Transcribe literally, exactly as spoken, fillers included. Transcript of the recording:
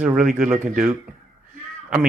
A really good looking dude. I mean,